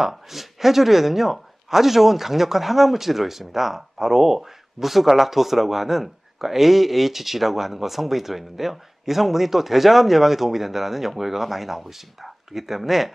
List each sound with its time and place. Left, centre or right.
0.0 s speech: centre